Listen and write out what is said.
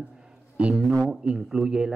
y no incluye el